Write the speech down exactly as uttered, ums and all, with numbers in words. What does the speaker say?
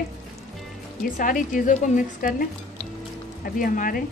ये सारी चीज़ों को मिक्स कर लें। अभी हमारे।